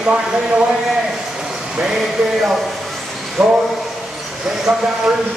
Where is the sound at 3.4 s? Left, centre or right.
Centre.